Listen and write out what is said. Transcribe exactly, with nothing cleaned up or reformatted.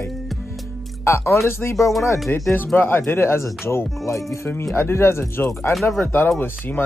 I honestly, bro, when I did this, bro, I did it as a joke. Like, you feel me? I did it as a joke. I never thought I would see my